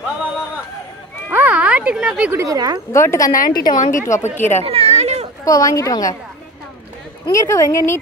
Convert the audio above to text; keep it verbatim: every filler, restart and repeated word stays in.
ஆ, ஆட்டுக்கு நான் போய் கொடுக்குறேன். கோட்டுக்கு அந்த ஆன்ட்டிட்ட வாங்கிட்டு வா போய் கீரை. போ வாங்கிட்டு வாங்க. இங்க இருக்க, இங்க நீ.